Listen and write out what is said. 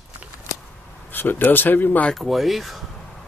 So it does have your microwave.